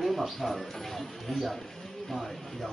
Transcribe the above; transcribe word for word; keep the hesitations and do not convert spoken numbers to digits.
မှာဖတော့ သတိရတယ်မှားတယ်။